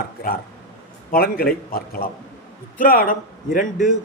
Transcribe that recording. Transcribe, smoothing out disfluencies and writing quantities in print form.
பார்க்கிறார். பலன்களை பார்க்கலாம். உத்திராடம் 2,